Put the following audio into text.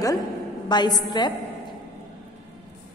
By strap.